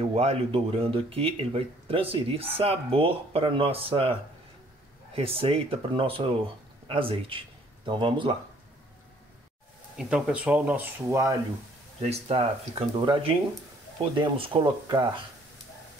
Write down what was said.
O alho dourando aqui, ele vai transferir sabor para a nossa receita, para o nosso azeite. Então vamos lá. Então, pessoal, nosso alho já está ficando douradinho. Podemos colocar